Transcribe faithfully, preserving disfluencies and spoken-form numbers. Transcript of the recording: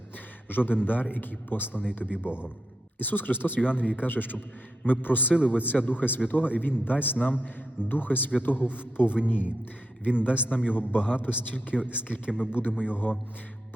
Жоден дар, який посланий тобі Богом. Ісус Христос в Євангелії каже, щоб ми просили в Отця Духа Святого, і Він дасть нам Духа Святого вповні. Він дасть нам його багато, стільки, скільки ми будемо його.